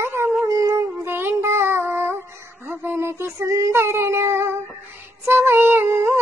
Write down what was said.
വേണ്ട, അവനതിസുന്ദരനാ. ചമയങ്ങൾ.